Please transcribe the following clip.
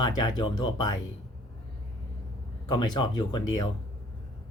าสญาติโยมทั่วไป ก็ไม่ชอบอยู่คนเดียว